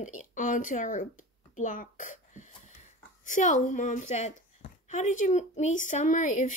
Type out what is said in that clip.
Onto our block. So, Mom said, how did you meet Summer if